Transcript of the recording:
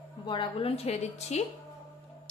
বড়াগুলো ছেড়ে দিচ্ছি।